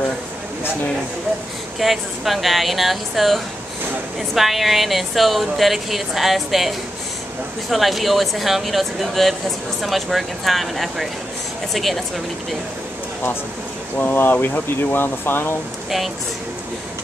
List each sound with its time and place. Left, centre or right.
1.8 s a woman's voice: centre
7.7 s a woman's voice: centre
13.9 s speech: left